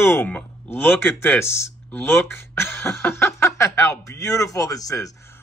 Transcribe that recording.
Boom. Look at this. Look how beautiful this is.